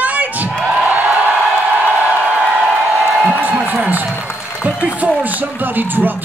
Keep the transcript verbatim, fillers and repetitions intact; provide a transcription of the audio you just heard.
Night! Nice, my friends. But before somebody drops